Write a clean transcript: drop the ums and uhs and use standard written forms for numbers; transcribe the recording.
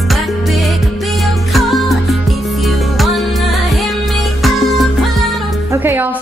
Okay, y'all,